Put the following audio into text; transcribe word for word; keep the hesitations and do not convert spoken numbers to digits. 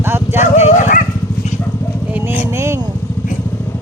Out dyan kay, Ni- kay Nining.